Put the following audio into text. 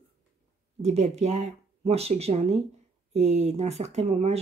Des belles pierres. Moi, je sais que j'en ai. Et dans certains moments,